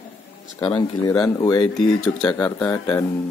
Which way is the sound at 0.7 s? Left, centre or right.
Centre.